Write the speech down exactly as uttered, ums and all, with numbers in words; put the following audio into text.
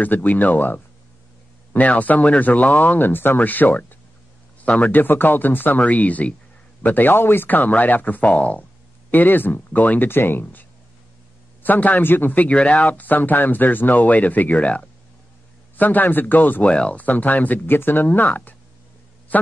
That we know of. Now, some winters are long and some are short. Some are difficult and some are easy. But they always come right after fall. It isn't going to change. Sometimes you can figure it out. Sometimes there's no way to figure it out. Sometimes it goes well. Sometimes it gets in a knot.